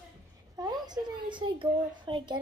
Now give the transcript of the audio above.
If I accidentally say go, if I get